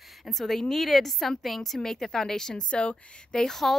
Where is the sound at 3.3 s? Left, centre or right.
Centre.